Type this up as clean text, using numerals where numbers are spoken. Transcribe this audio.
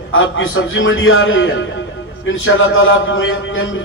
आपकी सब्जी मंडी आ रही है, इंशाअल्लाह ताला आपकी।